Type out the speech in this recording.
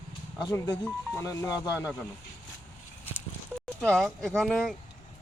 আসুন দেখি মানে নেওয়া যায় না কেন। এখানে।